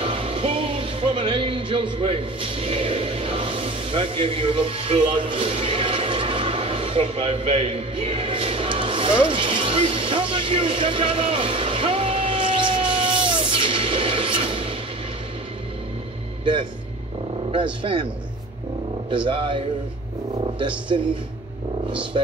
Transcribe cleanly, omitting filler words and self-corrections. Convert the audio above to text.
Pulled from an angel's wing. I give you the blood from my vein. Oh, we summon you together! Come! Death has family, desire, destiny, despair.